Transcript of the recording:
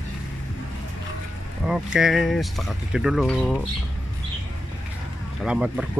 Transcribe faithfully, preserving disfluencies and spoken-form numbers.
Oke, setakat itu dulu. Selamat berkuliah.